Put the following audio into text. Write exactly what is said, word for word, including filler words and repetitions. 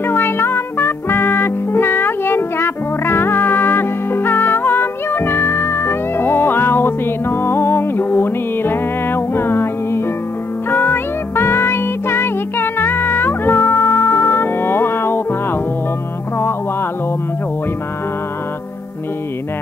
ด้วยลมพัดมาหนาวเย็นจับอุรา ผ้าห่มอยู่ไหน โอ้เอาสิน้องอยู่นี่แล้วไง ถอยไปใจแกหนาวลม ขอเอาผ้าห่มเพราะว่าลมโชยมา นี่แน่